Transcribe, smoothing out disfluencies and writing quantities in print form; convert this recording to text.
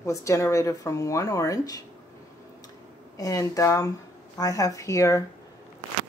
Was generated from one orange. And I have here